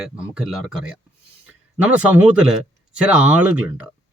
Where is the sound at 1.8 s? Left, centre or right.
Centre.